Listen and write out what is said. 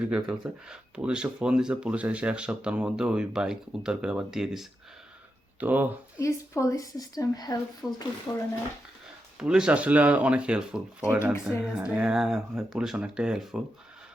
করে ফেলছে। পুলিশে ফোন দিছে, পুলিশ এসে এক সপ্তাহের মধ্যে ওই বাইক উদ্ধার করে আবার দিয়ে দিছে। তো Is police system helpful to foreigner? Police আসলে অনেক helpful foreigner. Seriously. হ্যাঁ, পুলিশ অনেকটাই হেল্পফুল।